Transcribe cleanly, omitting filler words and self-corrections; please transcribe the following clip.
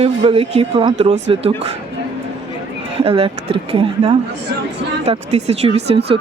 Великий вклад розвиток електрики. Да? Так, в 1800